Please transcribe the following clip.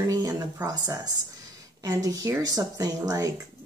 And the process. And to hear something like